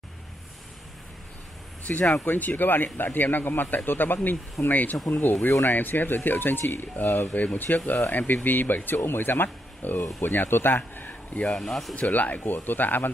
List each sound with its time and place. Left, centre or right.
1.9 s speech: left
10.8 s speech: left
11.5 s speech: centre
12.1 s speech: left